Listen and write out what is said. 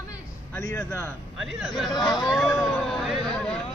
Ali Raza. Ali Raza.